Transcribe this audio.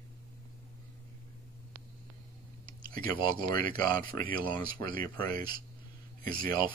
I give all glory to God, for he alone is worthy of praise. He is the Alpha.